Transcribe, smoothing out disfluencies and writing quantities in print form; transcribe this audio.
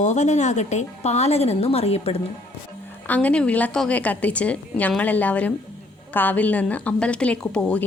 കോവലനാകട്ടെ പാലകനെന്നും അറിയപ്പെടുന്നു. അങ്ങനെ വിളക്കൊക്കെ കത്തിച്ച് ഞങ്ങളെല്ലാവരും കാവിൽ നിന്ന് അമ്പലത്തിലേക്ക് പോവുകയാണ്.